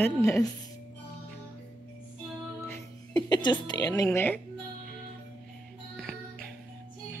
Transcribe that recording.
Goodness. Just standing there.